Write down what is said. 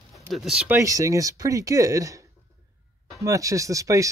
That the spacing is pretty good. Matches the spacing.